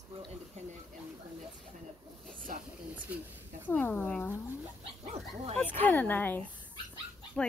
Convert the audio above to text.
Real independent and one that's kind of soft and sweet. That's my boy. Aww. Oh boy, I That's kind of like that. nice.